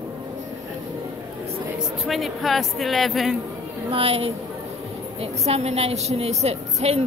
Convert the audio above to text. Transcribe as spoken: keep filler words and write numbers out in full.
So it's twenty past eleven. My examination is at ten.